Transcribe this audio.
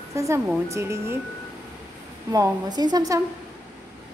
Saan mo? Chili? Mo, sin sam sam.